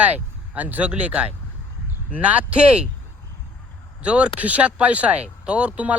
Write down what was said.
काय आणि जगले काय. नाथे, जोवर खिशात पैसा आहे तोवर तुम्हाला.